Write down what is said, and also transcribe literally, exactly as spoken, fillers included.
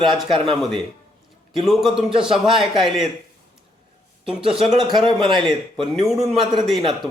राजकारणामध्ये की लोक तुमच्या सभा ऐकायलेत, तुमचं सगळं खरं म्हणायलेत, पण निवडून मात्र देईनात.